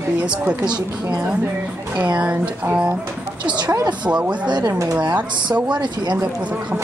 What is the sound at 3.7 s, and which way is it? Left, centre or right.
Speech, right.